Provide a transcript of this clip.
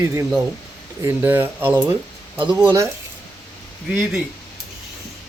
വീതി ഉണ്ടാവും ഇതിന്റെ അളവ്. അതുപോലെ വീതി.